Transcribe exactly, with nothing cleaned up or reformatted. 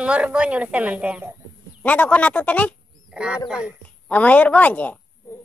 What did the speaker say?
Mayurbhanj Odisha mente। Na do kon atu tene? Mayurbhanj.